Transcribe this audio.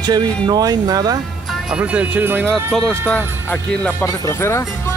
Chevy no hay nada. Al frente del Chevy no hay nada. Todo está aquí en la parte trasera.